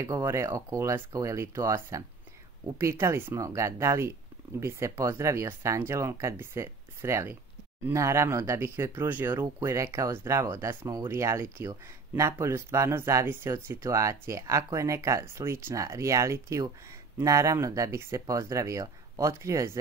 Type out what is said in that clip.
Pregovore oko ulaska u Elitu 8. Upitali smo ga da li bi se pozdravio s Anđelom kad bi se sreli. Naravno da bih joj pružio ruku i rekao zdravo da smo u rijalitiju. Napolju stvarno zavisi od situacije. Ako je neka slična rijalitiju, naravno da bih se pozdravio. Otkrio je.